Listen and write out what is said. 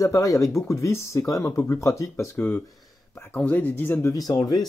Les appareils avec beaucoup de vis, c'est quand même un peu plus pratique parce que quand vous avez des dizaines de vis à enlever,